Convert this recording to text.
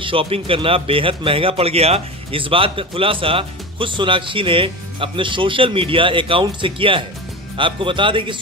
Shopping करना बेहद महंगा पड़ गया। इस बात का खुलासा खुद सोनाक्षी ने अपने social media account से किया है। आपको बता दें कि।